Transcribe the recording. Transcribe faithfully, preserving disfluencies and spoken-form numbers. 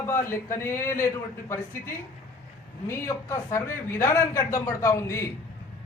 లెక్కనే లేటువంటి పరిస్థితి మీ యొక్క సర్వే విధానానికి అడ్డం పడతా ఉంది.